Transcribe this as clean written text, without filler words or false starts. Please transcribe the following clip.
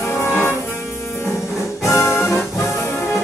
(no speech)